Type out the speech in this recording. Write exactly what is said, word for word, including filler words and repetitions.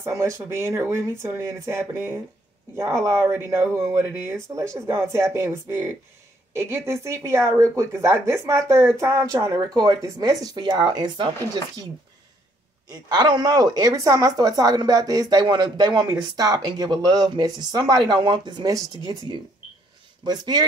So much for being here with me, tuning in and tapping in. Y'all already know who and what it is, so let's just go and tap in with Spirit and get this C P R real quick, because I this my third time trying to record this message for y'all, and something just keep, I don't know. Every time I start talking about this, they wanna they want me to stop and give a love message. Somebody don't want this message to get to you. But Spirit